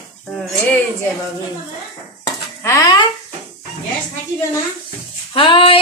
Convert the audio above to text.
এই যে ভাবি। হ্যাঁ, গ্যাস থাকিবে না? হ্যাঁ।